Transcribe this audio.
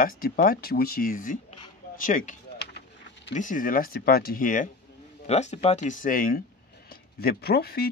Last part, which is check. This is the last part here. The last part is saying the profit.